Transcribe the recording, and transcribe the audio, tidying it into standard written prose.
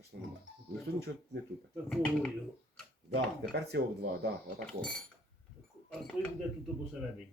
Страшного немає. Ніхто нічого не тупе. Такого його. Да, тепер ці два, да, отако. А той буде тут посередині.